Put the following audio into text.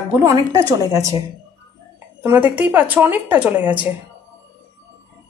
দাগগুলো অনেকটা চলে গেছে, তোমরা দেখতেই পাচ্ছ অনেকটা চলে গেছে।